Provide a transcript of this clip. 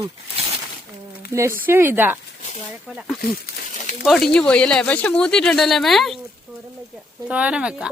ലക്ഷ്യം ഇതാ. ഒടിഞ്ഞു പോയി അല്ലേ? പക്ഷെ മൂത്തിട്ടുണ്ടല്ലേ മേ? തോരൻ വെക്കാം.